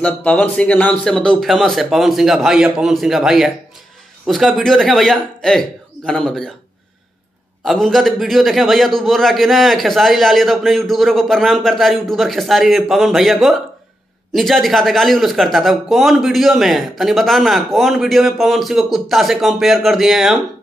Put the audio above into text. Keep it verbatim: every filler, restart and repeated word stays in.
मतलब पवन सिंह के नाम से मतलब फेमस है, पवन सिंह का भाई है, पवन सिंह का भाई है। उसका वीडियो देखें भैया, ए गाना मत बजा। अब उनका तो वीडियो देखें भैया, तू बोल रहा कि ना खेसारी लाल ये तो अपने यूट्यूबरों को प्रणाम करता है, यूट्यूबर खेसारी पवन भैया को नीचा दिखाता, गाली गलौज करता था। कौन वीडियो में तनी बताना, कौन वीडियो में पवन सिंह को कुत्ता से कंपेयर कर दिए हैं हम?